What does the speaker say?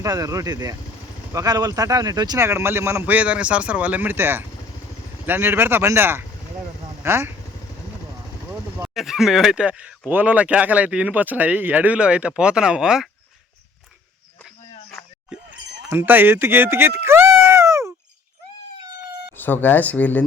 ఉంటుంది రూట్ ఇది. ఒకవేళ వాళ్ళు తటా నీటు వచ్చినా అక్కడ మళ్ళీ మనం పోయేదానికి సరసర వాళ్ళు ఎమ్మిడితే లేదా నీడు పెడతా బండా. ఆ? మేమైతే పూలలో కేకలు అయితే వినిపొచ్చినాయి. ఈ అడవిలో అయితే పోతున్నాము. అంతా ఎతికి ఎతికి ఎతికు. సో గాయస్, వీళ్ళు.